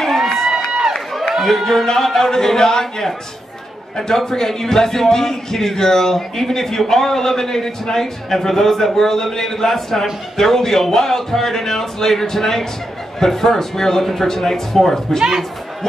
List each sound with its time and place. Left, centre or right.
0.0 s run: centre
1.4 s speech: centre
4.3 s speech: centre
15.1 s speech: centre